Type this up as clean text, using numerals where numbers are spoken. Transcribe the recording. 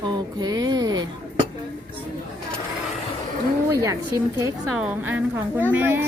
โอเค อู้อยากชิมเค้กสองอันของคุณแม่